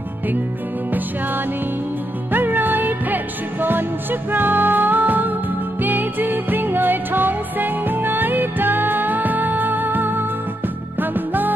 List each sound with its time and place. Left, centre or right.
2.3 s music: right